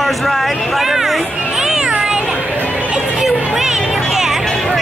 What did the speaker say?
Ride, right, Everly? And if you win, you get a free.